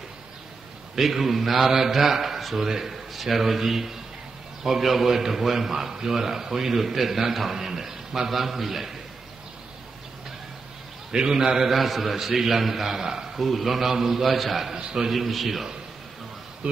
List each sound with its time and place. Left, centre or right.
0.9 s a man's voice: centre
11.1 s a man's voice: centre
11.7 s a man's voice: centre
14.8 s a man's voice: centre
15.0 s a man's voice: centre